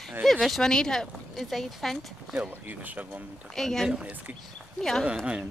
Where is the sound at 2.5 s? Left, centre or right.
Right.